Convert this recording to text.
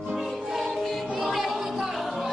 Mindenki.